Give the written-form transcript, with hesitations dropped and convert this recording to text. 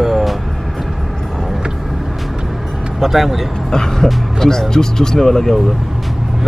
पता है मुझे। चूसने वाला क्या होगा?